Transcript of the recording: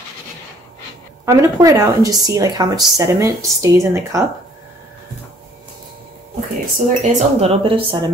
I'm gonna pour it out and just see like how much sediment stays in the cup. Okay, so there is a little bit of sediment.